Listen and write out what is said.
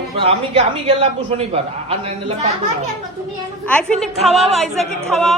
আমি গেলাম শনিবার, আর না নিলে পারবো না। I Philip খাওয়াও, আইজাকে খাওয়াও।